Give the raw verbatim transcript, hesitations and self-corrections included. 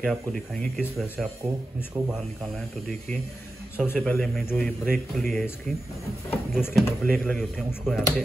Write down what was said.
आपको दिखाएंगे किस तरह से आपको इसको बाहर निकालना है। तो देखिए सबसे पहले हमें जो ये ब्रेक पुली है इसकी, जो इसके अंदर ब्रेक लगे होते हैं, उसको यहाँ से।